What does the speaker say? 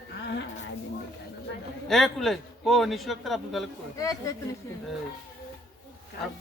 এ কুলে ও নিশু আক্তার আব্দুল খালেক কই? এই।